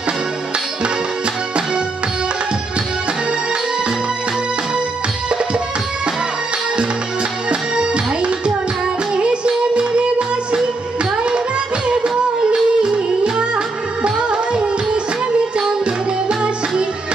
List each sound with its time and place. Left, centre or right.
6.7 s music: right
11.9 s music: right